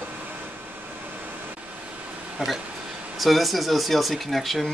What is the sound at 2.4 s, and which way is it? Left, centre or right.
Speech, centre.